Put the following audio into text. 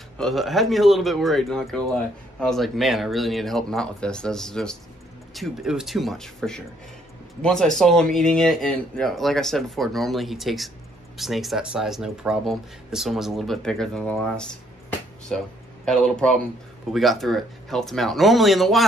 It had me a little bit worried, not gonna lie. I was like, man, I really need to help him out with this. This is just too, it was too much for sure. Once I saw him eating it, and you know, like I said before, normally he takes snakes that size, no problem. This one was a little bit bigger than the last, so had a little problem, but we got through it, helped him out. Normally in the wild,